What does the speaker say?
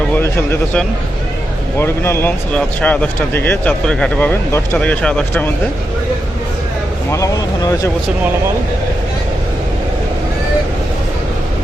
বরিশাল যেতে চান, বরগুনা লঞ্চ রাত 10:30টার দিকে চাঁদপুরের ঘাটে পাবেন, 10টা থেকে 10:30টার মধ্যে। মালামাল ওঠানো হয়েছে, প্রচুর মালামাল।